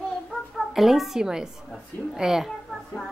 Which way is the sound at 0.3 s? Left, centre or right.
Centre.